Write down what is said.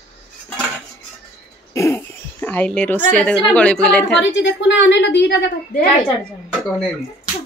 ଆଇଲେ ରୋଷେଇ ଦେଖନ୍ତୁ, ଗଳେଇ ପକେଇଲେ। ଧରିଛି ଦେଖୁନା, ଅନେଇଲ ଦିଟା ଦେଖ।